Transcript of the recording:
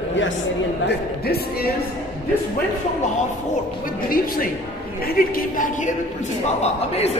Yes, this went from Lahore Fort with Duleep Singh, and it came back here with Princess Baba. Amazing.